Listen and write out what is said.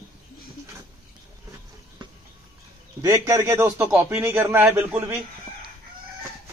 देख करके दोस्तों कॉपी नहीं करना है बिल्कुल भी।